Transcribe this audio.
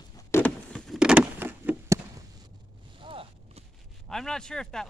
I'm not sure if that